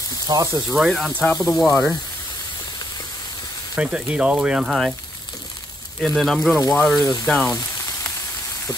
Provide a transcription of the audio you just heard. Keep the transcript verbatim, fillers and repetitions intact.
Toss this right on top of the water. Crank that heat all the way on high. And then I'm gonna water this down. But